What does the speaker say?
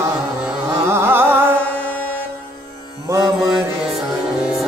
म म रे सा.